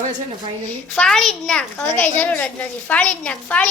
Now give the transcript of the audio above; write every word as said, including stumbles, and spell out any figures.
હવે છે ને ફાઇનલી ફાળી જ નાખ, હવે કઈ જરૂર જ નથી, ફાળી જ નાખ, ફાળી.